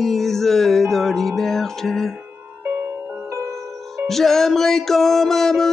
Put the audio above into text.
De liberté. J'aimerais quand même.